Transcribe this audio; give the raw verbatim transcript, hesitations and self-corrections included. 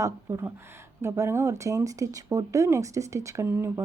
Lock போடுறோம். இங்கே பாருங்கள், ஒரு செயின் ஸ்டிச் போட்டு next stitch continue.